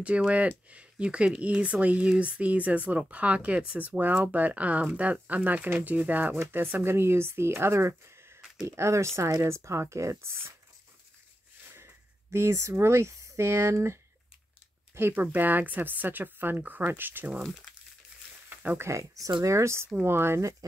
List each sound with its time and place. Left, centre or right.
0.3 s speech: right
11.7 s speech: right
15.0 s speech: right
18.8 s speech: right
20.0 s speech: right